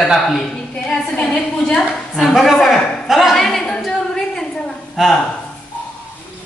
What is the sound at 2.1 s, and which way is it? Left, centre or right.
Speech, centre.